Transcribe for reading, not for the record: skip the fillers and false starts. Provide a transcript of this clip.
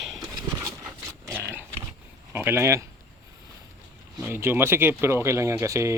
Yan. Okay lang yan. Medyo masikip pero okay lang yan kasi.